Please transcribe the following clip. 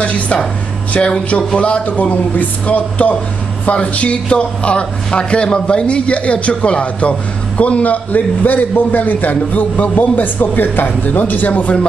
Ci sta? C'è un cioccolato con un biscotto farcito a crema vaniglia e a cioccolato, con le vere bombe all'interno, bombe scoppiettanti. Non ci siamo fermati.